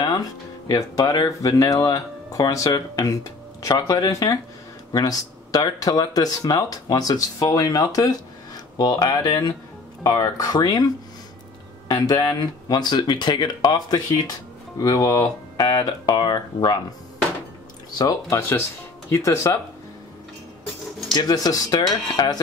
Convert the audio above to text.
Down. We have butter, vanilla, corn syrup, and chocolate in here. We're going to start to let this melt. Once it's fully melted, we'll add in our cream, and then once we take it off the heat, we will add our rum. So let's just heat this up. Give this a stir as